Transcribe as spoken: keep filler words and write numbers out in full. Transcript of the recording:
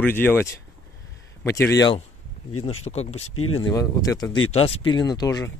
Делать материал. Видно, что как бы спиленный. Вот это, да и та спилена тоже.